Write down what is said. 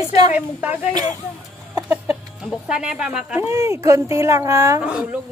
Siya kay mong tagay. Ang buksan na pa maka. Ay, konti lang ha. Tulog.